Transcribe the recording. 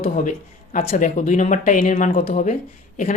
হবে? আচ্ছা দেখো, 2 নম্বরটা এন এর মান কত হবে? এখানে।